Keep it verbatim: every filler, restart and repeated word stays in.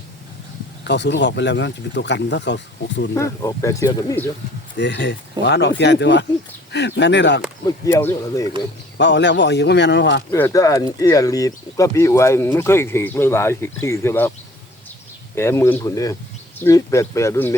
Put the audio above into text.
เก้าศูนย์ออกไปแล้วมันจะเป็นตัวกันถ้าเก้าหกศูนย์ ออกแปดเชียร์ก็มีเด้อ เด้หวานออกแก่จังวะแม่นนี่ดอก ไม่เกี่ยวเรื่องอะไรเลย ว่าออกแล้วว่าออกอีกว่าแม่นบ่พอ เออแต่อันเอียลีดก็ปีไว้มันเคยถือไม่หลายถือใช่ไหมแปดหมื่นผุนเนี่ยมีแปดแปดมัน